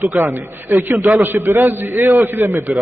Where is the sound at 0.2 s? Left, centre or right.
Right.